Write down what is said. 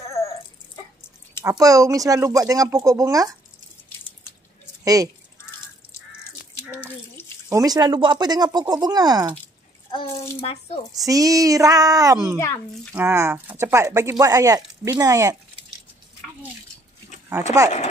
Apa Umi selalu buat dengan pokok bunga? Hey. Umi selalu buat apa dengan pokok bunga? Basuh. Siram. Siram. Ha, cepat bagi buat ayat. Bina ayat. Ha, cepat.